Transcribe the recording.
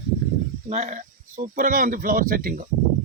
సూపర్గా ఉంది flower setting.